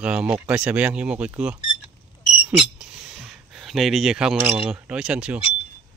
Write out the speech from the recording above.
Một cây xà beng với một cây cưa. Này đi về không rồi mọi người, đói xanh xương.